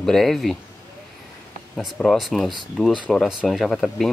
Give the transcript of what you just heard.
Breve, nas próximas duas florações já vai estar bem